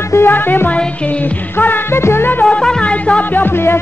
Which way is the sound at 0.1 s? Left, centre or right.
Left.